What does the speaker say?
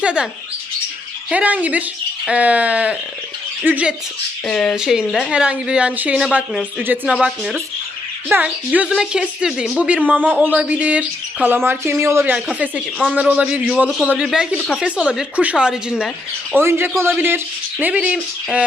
Siteden herhangi bir ücret şeyinde herhangi bir yani şeyine bakmıyoruz, ücretine bakmıyoruz. Ben gözüme kestirdiğim, bu bir mama olabilir, kalamar kemiği olabilir, yani kafes ekipmanları olabilir, yuvalık olabilir, belki bir kafes olabilir kuş haricinde, oyuncak olabilir, ne bileyim.